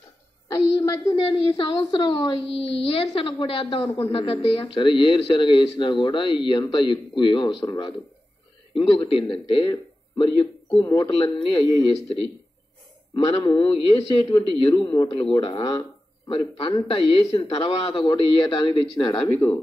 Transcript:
ఈ మధ్య నేను ఈ సంవత్సరం ఈ ఏరుశనగ కూడా వేద్దాం అనుకుంటున్నా పెద్దయ్య. సరే, ఏరుశనగ వేసినా కూడా ఎంత ఎక్కువ ఏం అవసరం రాదు. ఇంకొకటి ఏంటంటే మరి ఎక్కువ మూటలన్నీ అయ్యే వేస్తుంది. మనము వేసేటువంటి ఎరువు మూటలు కూడా మరి పంట వేసిన తర్వాత కూడా వేయటానికి తెచ్చినాడా మీకు?